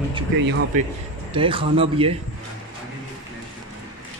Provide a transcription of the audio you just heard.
चुके हैं। यहाँ पे तय खाना भी है।